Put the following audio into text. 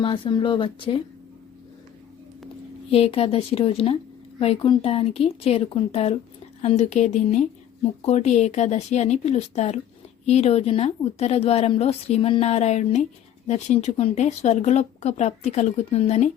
మాసంలో వచ్చే ఏకాదశి రోజున వైకుంఠానికి చేరుకుంటారు. అందుకే దీన్ని ముక్కోటి ఏకాదశి అని పిలుస్తారు. ఈ రోజున ఉత్తర ద్వారంలో శ్రీమన్నారాయణుని దర్శించుకుంటే స్వర్గలోక ప్రాప్తి కలుగుతుందని.